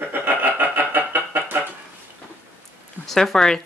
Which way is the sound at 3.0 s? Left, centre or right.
Centre.